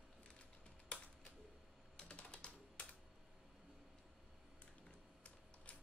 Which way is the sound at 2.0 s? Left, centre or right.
Left.